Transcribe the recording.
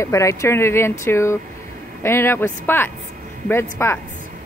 But I turned it into, I ended up with spots, red spots.